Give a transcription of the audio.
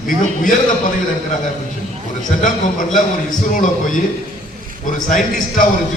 மிக உயர்ந்த பதவியில் இருக்கிறாங்க அப்படின்னு சொல்லி. ஒரு சென்ட்ரல் கவர்மெண்ட்ல ஒரு இஸ்ரோல போய் ஒரு சயின்டிஸ்டா ஒரு.